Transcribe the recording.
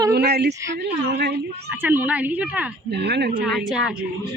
নোনা ইলিশ। নোনা ইলিশ। আচ্ছা, নোনা ইলিশ ওটা? না না, নোনা ইলিশ। আচ্ছা।